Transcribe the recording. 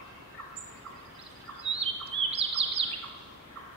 (no speech)